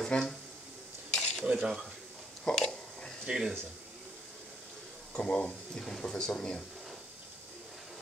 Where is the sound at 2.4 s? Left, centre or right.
Centre.